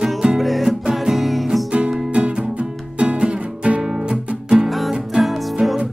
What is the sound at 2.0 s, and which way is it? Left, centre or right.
Music, right.